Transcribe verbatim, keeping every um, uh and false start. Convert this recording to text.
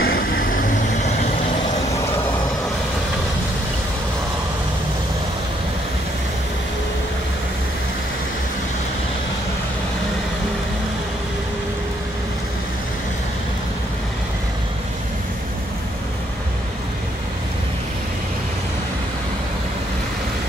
(no speech)